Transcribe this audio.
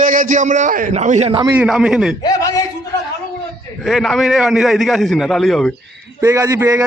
পেয়ে গেছি আমরা। নামিয়ে নামিয়ে নামিয়ে নে, এ নামিয়ে নে, নিদা এদিকে আসিস না, তাহলেই হবে। পেয়ে গেছি, পেয়ে গেছি।